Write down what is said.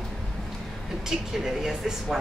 Particularly as this one.